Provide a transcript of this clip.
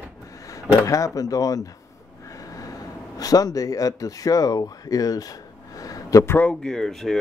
That happened on Sunday at the show is the Progears here.